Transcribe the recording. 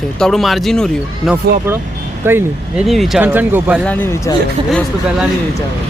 તો આપણું માર્જિન રહ્યું, નફો આપણો કંઈ નહીં. એ નહીં વિચાર. ખનખન ગોપાલ. પહેલા નહીં વિચારવાનું, એ વસ્તુ પહેલા નહીં વિચારવાનું.